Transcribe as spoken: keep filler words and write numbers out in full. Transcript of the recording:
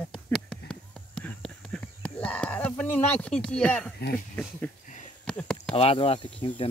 लाडा पनि नखिची यार। आवाज आवाज त खिच्दैन।